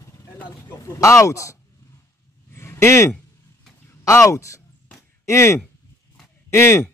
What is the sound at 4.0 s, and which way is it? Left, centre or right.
Speech, left.